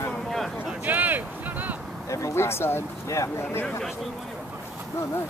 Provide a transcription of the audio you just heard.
On the weak side. Yeah. No, nice.